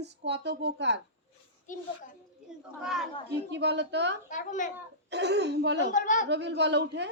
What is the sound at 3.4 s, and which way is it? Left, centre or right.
Speech, right.